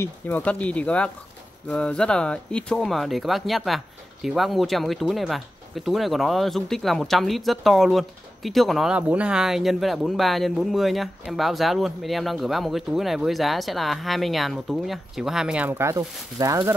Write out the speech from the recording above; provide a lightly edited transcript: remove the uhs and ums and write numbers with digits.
Nhưng mà cất đi thì các bác rất là ít chỗ mà để các bác nhét vào. Thì các bác mua cho em một cái túi này vào. Cái túi này của nó dung tích là 100 lít, rất to luôn. Kích thước của nó là 42 nhân với lại 43 nhân 40 nhá. Em báo giá luôn. Bên em đang gửi bác một cái túi này với giá sẽ là 20.000 một túi nhá. Chỉ có 20.000 một cái thôi. Giá nó rất